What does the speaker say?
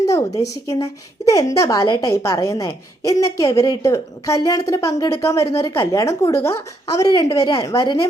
എന്താ ഉദ്ദേശിക്കുന്നത്? ഇതെന്താ ബാലേട്ടാ ഈ പറയുന്നേ എന്നൊക്കെ ഇവരിട്ട് കല്യാണത്തിന് പങ്കെടുക്കാൻ വരുന്നവർ കല്യാണം കൂടുക, അവർ രണ്ടുപേരെ വരനെ.